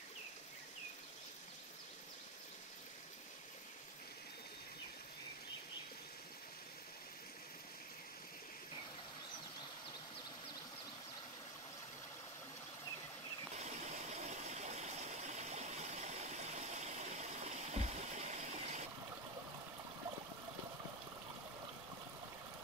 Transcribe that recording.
(no speech)